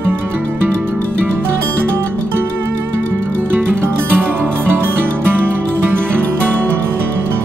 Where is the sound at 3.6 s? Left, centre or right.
Right.